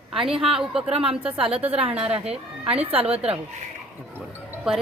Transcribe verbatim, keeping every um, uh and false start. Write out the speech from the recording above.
आणि हा उपक्रम आमचा चालतच राहणार आहे आणि चालवत राहू.